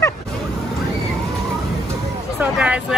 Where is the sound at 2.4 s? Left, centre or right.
Centre.